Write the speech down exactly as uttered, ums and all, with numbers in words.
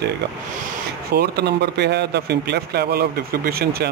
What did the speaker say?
जाएगा। Fourth number पे है the simplest level of distribution channel.